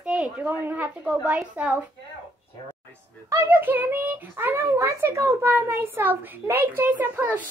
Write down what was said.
Stage. You're going to have to go by yourself. Are you kidding me? I don't want to go by myself. Make Jason put a